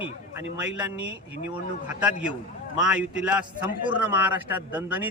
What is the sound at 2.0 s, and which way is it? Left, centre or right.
A man's voice, centre.